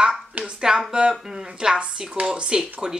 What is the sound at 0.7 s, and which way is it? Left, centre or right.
Speech, centre.